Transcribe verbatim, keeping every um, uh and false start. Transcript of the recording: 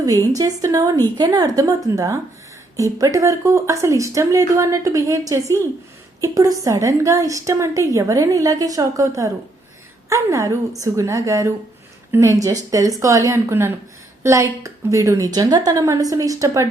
నువ్వేం చేస్తున్నావో నీకైనా అర్థమవుతుందా? ఇప్పటి వరకు అసలు ఇష్టం లేదు అన్నట్టు బిహేవ్ చేసి ఇప్పుడు సడన్గా ఇష్టం అంటే ఎవరైనా ఇలాగే షాక్ అవుతారు అన్నారు సుగుణ గారు. నేను జస్ట్ తెలుసుకోవాలి అనుకున్నాను, లైక్ వీడు నిజంగా తన మనసుని ఇష్టపడ్.